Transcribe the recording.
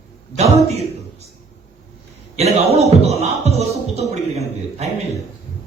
கவனத்தை இருக்கிறது. எனக்கு அவ்வளவு புத்தகம், 40 வருஷம் புத்தகம் படிக்கிறதுக்கு எனக்கு டைமே இல்லை.